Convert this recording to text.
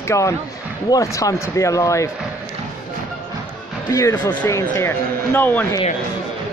Gone. What a time to be alive. Beautiful scenes here. No one here.